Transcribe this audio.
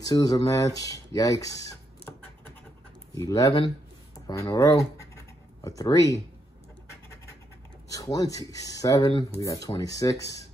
Two's a match. Yikes. 11. Final row. A 3. 27. We got 26.